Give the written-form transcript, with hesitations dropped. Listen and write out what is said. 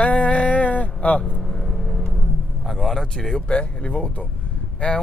Ó. Agora eu tirei o pé, ele voltou. É.